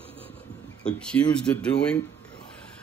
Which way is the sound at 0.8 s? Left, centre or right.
Centre.